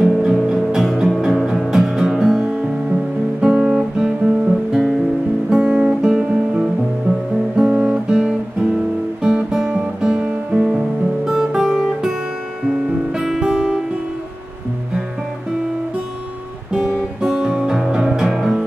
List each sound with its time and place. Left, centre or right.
0.0 s music: centre
4.7 s guitar: centre
5.5 s guitar: centre
11.2 s guitar: centre
13.1 s music: centre
17.2 s music: centre